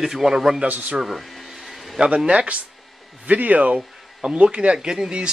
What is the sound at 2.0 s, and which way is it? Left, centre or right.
Speech, right.